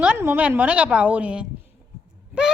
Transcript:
เงินบ่แม่นบ่ในกระเป๋านี่